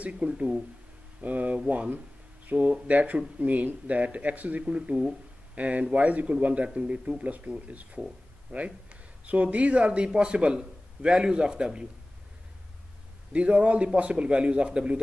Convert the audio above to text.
Equal to 1, so that should mean that x is equal to 2 and y is equal to 1, that will be 2 plus 2 is 4, right? So these are the possible values of w. These are all the possible values of w.